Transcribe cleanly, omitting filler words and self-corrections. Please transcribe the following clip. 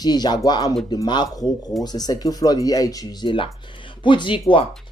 Jaguar en mode de macro, c'est ce que Fleur de Lys a utilisé là. Pour dire quoi?